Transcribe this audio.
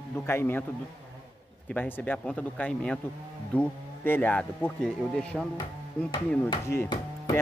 do caimento que vai receber a ponta do caimento do telhado. Porque eu deixando um pino de